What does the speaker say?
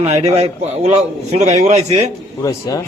না, এটা ভাই ওলা ছোট ভাই উড়াইছে। উড়াইছে, হ্যাঁ?